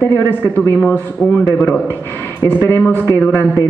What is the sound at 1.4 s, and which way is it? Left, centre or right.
A man's voice, left.